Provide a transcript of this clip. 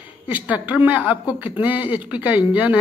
इस ट्रैक्टर में आपको कितने HP का इंजन है।